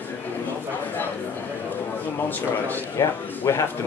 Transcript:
Little monster eyes. Yeah, we have to.